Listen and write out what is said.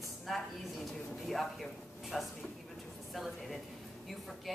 It's not easy to be up here, trust me, even to facilitate it. You forget.